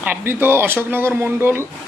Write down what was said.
আপনি তো অশোকনগর মণ্ডল।